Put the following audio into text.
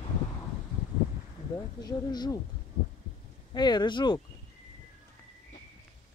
Да это же Рыжук. Эй, Рыжук!